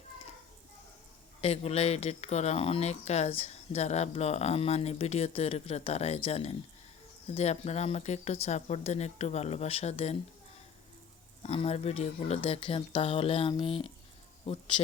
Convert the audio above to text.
এগুলো এডিট করা অনেক কাজ, যারা মানে ভিডিও তৈরি করে তারাই জানেন। যদি আপনারা আমাকে একটু সাপোর্ট দেন, একটু ভালোবাসা দেন, আমার ভিডিওগুলো দেখেন, তাহলে আমি উৎসাহ।